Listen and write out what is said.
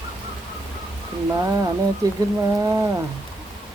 ขึ้นมา แน่จริงขึ้นมา